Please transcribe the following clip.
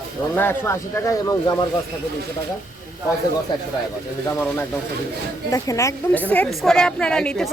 ওড়না 180 টাকা এবং জামার গজ থাকবে 200 টাকা, ফলসের গজ 100 টাকা গজ। এই জামার ওড়না একদম সঠিক। দেখেন, একদম সেট করে আপনারা নিতে।